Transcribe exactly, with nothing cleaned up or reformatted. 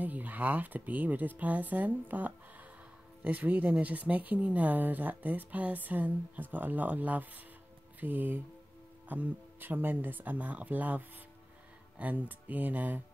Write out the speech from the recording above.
You have to be with this person, but this reading is just making you know that this person has got a lot of love for you, a tremendous amount of love, and you know,